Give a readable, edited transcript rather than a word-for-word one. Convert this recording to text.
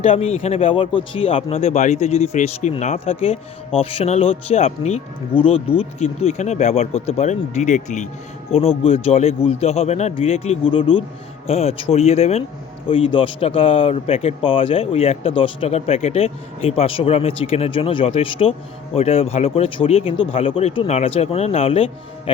আমি এখানে ব্যবহার করছি। আপনাদের বাড়িতে যদি ফ্রেশ ক্রিম না থাকে, অপশনাল হচ্ছে আপনি গুঁড়ো দুধ কিন্তু এখানে ব্যবহার করতে পারেন ডিরেক্টলি, কোনো জলে গুলতে হবে না, ডিরেক্টলি গুঁড়ো দুধ ছড়িয়ে দেবেন। ওই 10 টাকার প্যাকেট পাওয়া যায়, ওই একটা 10 টাকার প্যাকেটে এই 500 গ্রামের চিকেনের জন্য যথেষ্ট। ওইটা ভালো করে ছড়িয়ে কিন্তু ভালো করে একটু নাড়াচাড়া করে, নাহলে।